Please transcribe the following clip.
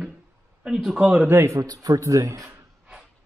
I need to call it a day for today.